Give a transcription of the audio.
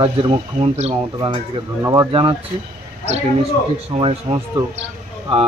রাজ্যের মুখ্যমন্ত্রী মমতা ব্যানার্জিকে ধন্যবাদ জানাচ্ছি যে তিনি সঠিক সময়ে সমস্ত।